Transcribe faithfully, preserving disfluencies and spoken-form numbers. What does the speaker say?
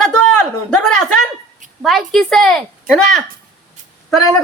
তোল দরবারে আছেন। ভাই কিসে? এনা তোরা এনে।